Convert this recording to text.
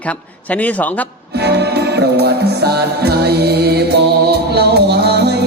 ครับชนิดที่สองครับ ประวัติศาสตร์ไทยบอกเล่าไว้